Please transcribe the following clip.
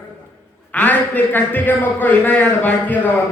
ಆಯ್ತು, ನೀ ಕಟ್ಟಿಗೆ ಮಕ್ಕಳು, ಇನ್ನ ಎರಡು ಬಾಕಿ ಅದಾವ.